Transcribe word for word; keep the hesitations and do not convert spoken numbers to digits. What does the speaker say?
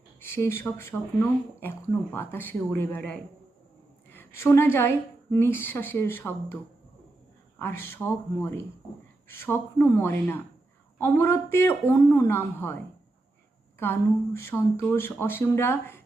সেই সব স্বপ্ন এখনও বাতাসে উড়ে বেড়ায়, শোনা যায় নিঃশ্বাসের শব্দ। আর সব মরে, স্বপ্ন মরে না, অমরত্বের অন্য নাম হয়। কানু, সন্তোষ, অসীমরা।